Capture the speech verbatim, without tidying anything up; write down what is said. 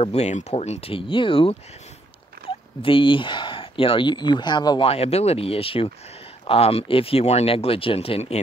Important to you, the, you know, you, you have a liability issue um, if you are negligent in, in.